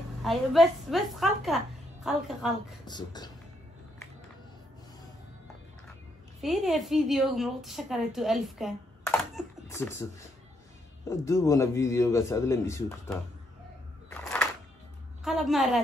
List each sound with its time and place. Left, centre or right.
0.2 s a woman's voice: centre
2.8 s a man's voice: centre
6.4 s a woman's voice: centre
14.1 s music: centre
15.2 s a woman's voice: centre